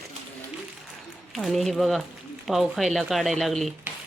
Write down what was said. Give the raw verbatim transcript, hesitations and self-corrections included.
आणि हे बघा, पाव खायला काढायला लागली.